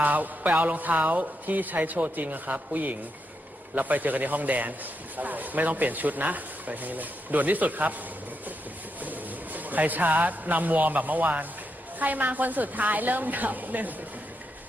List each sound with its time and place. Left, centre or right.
0.0 s a man's voice: right
9.0 s a man's voice: right